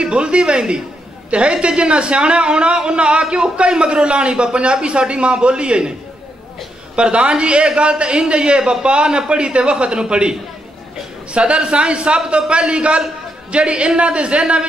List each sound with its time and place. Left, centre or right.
0.0 s a man's voice: right
7.0 s a man's voice: right
11.3 s a man's voice: right